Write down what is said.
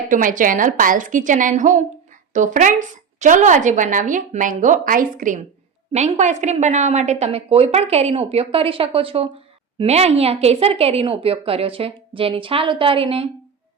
To my channel Payal's Kitchen and Home. તો friends, ચલો આજે બનાવીએ mango ice cream. Mango ice cream બનાવવા માટે તમે કોઈ પણ કેરીનો ઉપયોગ કરી શકો છો. મેં અહીંયા કેસર કેરીનો ઉપયોગ કર્યો છે, જેની છાલ ઉતારીને.